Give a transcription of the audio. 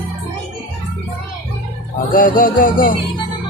Oh, go, go, go, go.